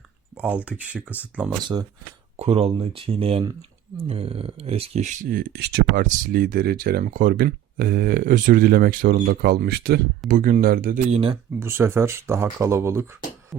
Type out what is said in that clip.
6 kişi kısıtlaması kuralını çiğneyen eski İşçi Partisi lideri Jeremy Corbyn özür dilemek zorunda kalmıştı. Bugünlerde de yine bu sefer daha kalabalık.